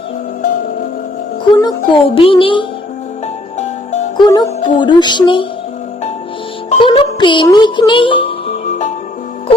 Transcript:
কোনো কবি নেই, কোনো পুরুষ নেই, কোনো প্রেমিক নেই।